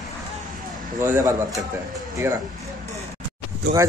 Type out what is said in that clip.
तो थोड़ी देर बाद बात करते हैं, ठीक है ना। तो गाइस।